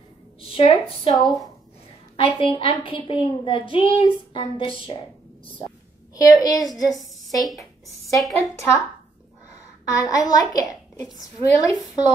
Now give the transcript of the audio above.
shirt. So I think I'm keeping the jeans and the shirt. So here is the second top, and I like it. It's really